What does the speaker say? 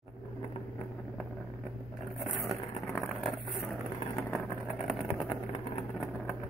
(no speech)